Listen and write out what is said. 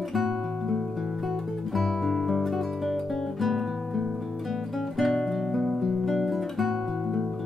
(no speech)